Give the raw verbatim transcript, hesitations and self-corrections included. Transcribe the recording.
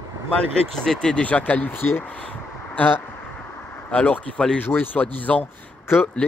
Malgré qu'ils étaient déjà qualifiés, hein, alors qu'il fallait jouer soi-disant que les